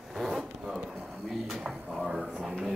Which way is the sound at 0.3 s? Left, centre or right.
Centre.